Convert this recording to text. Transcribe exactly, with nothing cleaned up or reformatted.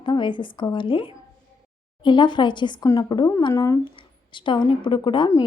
వేసేసుకోవాలి. ఇలా ఫ్రై చేసుకున్నప్పుడు మనం స్టవ్ని ఇప్పుడు కూడా.